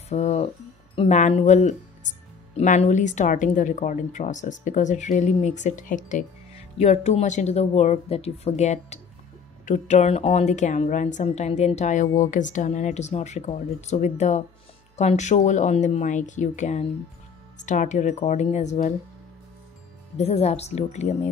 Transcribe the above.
manually starting the recording process, because it really makes it hectic. You are too much into the work that you forget to turn on the camera, and sometimes the entire work is done and it is not recorded. So with the control on the mic, you can start your recording as well. This is absolutely amazing.